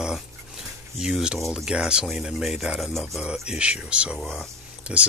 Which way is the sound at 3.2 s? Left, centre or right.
Right.